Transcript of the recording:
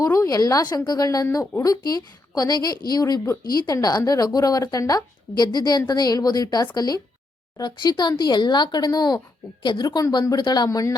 ಇವರು ಎಲ್ಲ ಶಂಖಗಳನ್ನು ಹುಡುಕಿ ಕೊನೆಗೆ ಇವರಿಬ್ರು, ಈ ತಂಡ ಅಂದರೆ ರಘುರವರ ತಂಡ ಗೆದ್ದಿದೆ ಅಂತಲೇ ಹೇಳ್ಬೋದು ಈ ಟಾಸ್ಕಲ್ಲಿ. ರಕ್ಷಿತಾ ಅಂತೂ ಎಲ್ಲ ಕಡೆನೂ ಕೆದ್ರುಕೊಂಡು ಬಂದ್ಬಿಡ್ತಾಳೆ ಆ ಮಣ್ಣ.